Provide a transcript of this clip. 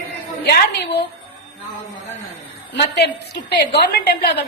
ಯಾರ್ ನೀವು? ಮತ್ತೆ ಗೌರ್ಮೆಂಟ್ ಎಂಪ್ಲಾಯ್.